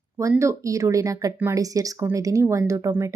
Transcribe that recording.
ಒಂದು ಈರುಳ್ಳಿನ ಕಟ್ ಮಾಡಿ ಸೇರಿಸ್ಕೊಂಡಿದ್ದೀನಿ, ಒಂದು ಟೊಮೆಟೊ.